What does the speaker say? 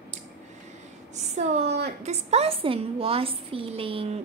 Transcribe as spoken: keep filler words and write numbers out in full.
So this person was feeling